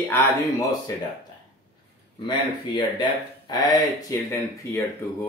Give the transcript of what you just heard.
आदमी मौत से डरता है। Man fear death as children fear to go.